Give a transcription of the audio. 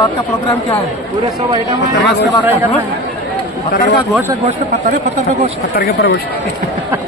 का प्रोग्राम क्या है? पूरे सब आइटम नमाज के बाद पत्थर का गोश्त है, गोश्त पे पत्थर है, पत्थर पे गोश्त, पत्थर के ऊपर गोश्त।